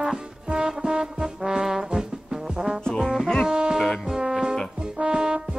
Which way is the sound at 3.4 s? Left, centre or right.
Centre.